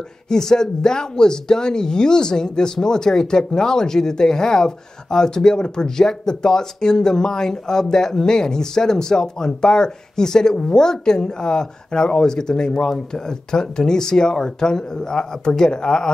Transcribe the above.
He said that was done using this military technology that they have to be able to project the thoughts in the mind of that man. He set himself on fire. He said it worked in, and I always get the name wrong, Tunisia or forget it.